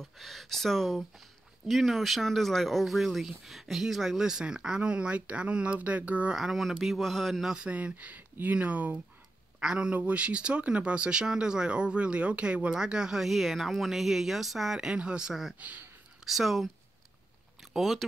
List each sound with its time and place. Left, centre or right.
0.0 s speech: centre; by 6.3 s right
6.3 s speech: centre
7.5 s speech: right; by 16.7 s centre
17.7 s speech: centre